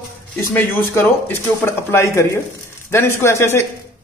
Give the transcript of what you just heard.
इसमें यूज करो, इसके ऊपर अप्लाई करिए, then इसको ऐसे ऐसे।